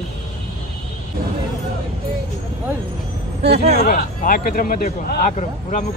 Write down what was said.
कुछ नहीं होगा, आग की तरफ मत देखो, आ करो पूरा मुख।